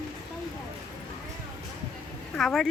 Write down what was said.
आवडले.